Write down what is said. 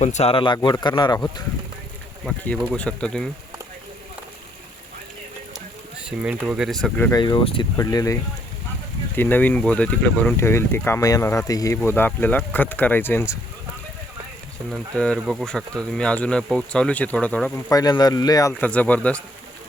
पण चारा लागवड करणार आहोत. बाकी हे बघू शकता तुम्ही, सिमेंट वगैरे सगळं काही व्यवस्थित पडलेलं आहे. ते नवीन बोधं तिकडे भरून ठेवेल, ते कामं येणार राहते. हे बोधं आपल्याला खत करायचं यांचं. त्याच्यानंतर बघू शकता तुम्ही, अजून पाऊस चालूच आहे थोडा थोडा, पण पहिल्यांदा लय आलता जबरदस्त.